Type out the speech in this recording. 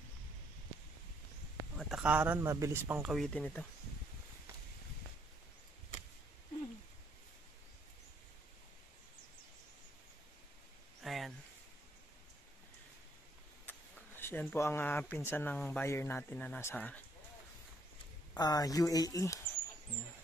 Matakaran, mabilis pang kawitin ito. Ayan. Yan po ang pinsan ng buyer natin na nasa UAE. Ayan.